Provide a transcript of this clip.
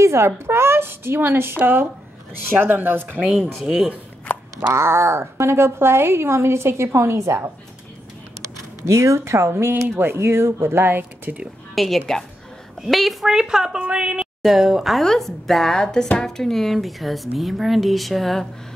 These are brushed. Do you want to show? Show them those clean teeth. Rawr. Want to go play? Or do you want me to take your ponies out? You tell me what you would like to do. Here you go. Be free, Popelini. So I was bad this afternoon because me and Brandisha